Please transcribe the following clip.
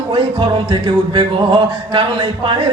ওই ক্ষরণ থেকে উঠবে গো, কারণ এই পায়ের।